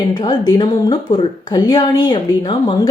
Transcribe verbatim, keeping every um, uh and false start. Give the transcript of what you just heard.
என்றால் தினமும்னு பொருள். கல்யாணி அப்படின்னா மங்கள.